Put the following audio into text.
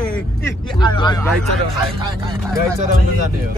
गाई चराउन जाने हो।